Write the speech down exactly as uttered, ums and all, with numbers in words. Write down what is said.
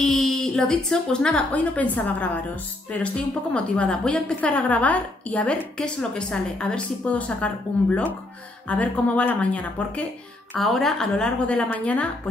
Y lo dicho, pues nada, hoy no pensaba grabaros, pero estoy un poco motivada. Voy a empezar a grabar y a ver qué es lo que sale, a ver si puedo sacar un vlog, a ver cómo va la mañana, porque ahora a lo largo de la mañana pues